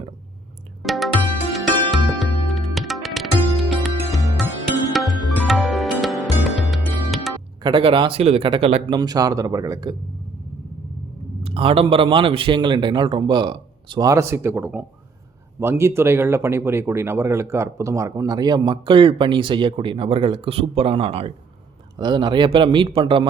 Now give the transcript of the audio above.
கடக ராசி அல்லது கடக லக்னம் சார்ந்த நபர்களுக்கு ஆடம்பரமான விஷயங்கள் இன்றைய நாள் ரொம்ப சுவாரஸ்யத்தை கொடுக்கும். வங்கித்துறைகளில் பணிபுரியக்கூடிய நபர்களுக்கு அற்புதமாக இருக்கும். நிறைய மக்கள் பணி செய்யக்கூடிய நபர்களுக்கு சூப்பரான நாள். அதாவது நிறைய பேரை மீட் பண்ணுற.